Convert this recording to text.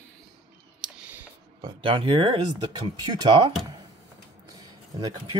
But down here is the computer. And the computer